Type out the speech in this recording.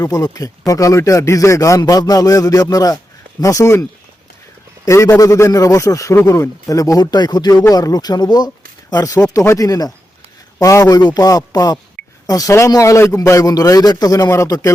উপলক্ষে। সকাল ওইটা ডিজে গান বাজনা লইয়া যদি আপনারা নাচুন, এইভাবে যদি আপনারা বছর শুরু করুন, তাহলে বহুতটাই ক্ষতি হবো আর লোকসান হবো, আর সব তো হয়তো না, পাপ হইব, পাপ পাপ। আসসালামু আলাইকুম ভাই বন্ধুরা, এই দেখতেছেন আমার তো।